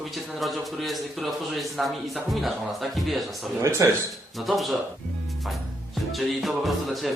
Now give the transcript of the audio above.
Ten rozdział, który otworzyłeś z nami i zapominasz o nas, tak? I wyjeżdżasz sobie. No i cześć. No dobrze. Fajnie. Czyli to po prostu dla Ciebie.